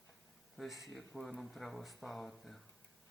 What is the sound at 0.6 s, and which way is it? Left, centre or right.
Speech, centre.